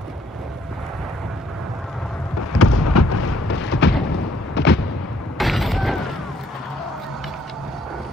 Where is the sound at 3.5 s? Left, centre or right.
Left.